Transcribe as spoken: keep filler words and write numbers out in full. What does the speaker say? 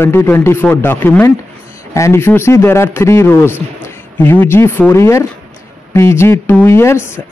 twenty twenty-four document, and if you see, there are three rows: U G four year, P G two years.